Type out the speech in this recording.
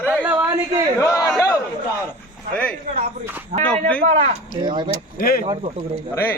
పల్లవానికి. అరే.